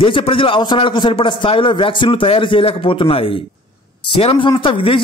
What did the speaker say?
దేశ ప్రజల అవసరాలకు సరిపడా స్థాయిలో వ్యాక్సిన్లు తయారు చేయలేకపోతున్నాయి. సీరం సంస్థ విదేశీ